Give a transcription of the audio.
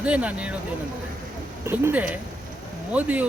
ಅದೇ ನಾನು ಹೇಳೋದೇನೆಂದರೆ, ಹಿಂದೆ ಮೋದಿಯವರು.